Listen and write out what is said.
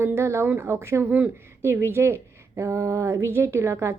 गंध लावून अक्षम होऊन ते विजय टिळकाचा.